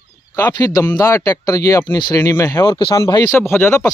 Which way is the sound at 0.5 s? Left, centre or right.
Left.